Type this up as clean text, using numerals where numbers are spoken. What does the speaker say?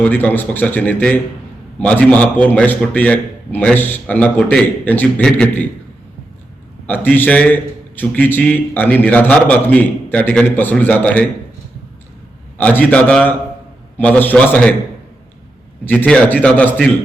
राष्ट्रवादी काँग्रेस पक्षाचे नेते माजी महापौर महेश अण्णा कोटे यांची भेट घेतली. अतिशय चुकीची आणि निराधार बातमी त्या ठिकाणी पसरवली जात आहे. अजितदादा माझा श्वास आहेत. जिथे अजितदादा असतील.